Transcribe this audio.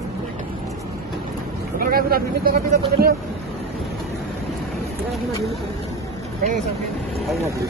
Una firmita rápida, por favor.